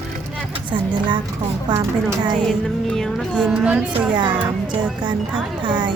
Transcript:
สัญลักษณ์ของความเป็นไทย ขนมจีนน้ำเงี้ยวนะคะ ยิ้มสยามเจอกันทักทาย